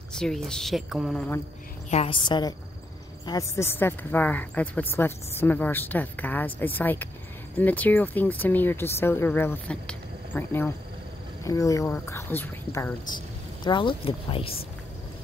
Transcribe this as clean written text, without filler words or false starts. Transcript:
Serious shit going on. Yeah, I said it. That's the stuff of our, that's what's left, some of our stuff, guys. It's like, the material things to me are just so irrelevant right now. They really are. God, those red birds. They're all over the place.